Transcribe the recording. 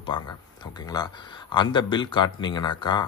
கொடுப்பாங்க. ஓகேங்களா? அந்த பில் காட்டினீங்கனாக்கா.